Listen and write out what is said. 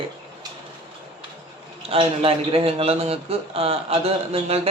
അതിനുള്ള അനുഗ്രഹങ്ങൾ നിങ്ങൾക്ക് അത് നിങ്ങളുടെ.